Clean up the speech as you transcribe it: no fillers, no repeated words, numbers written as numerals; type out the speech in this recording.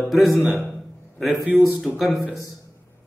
The prisoner refused to confess.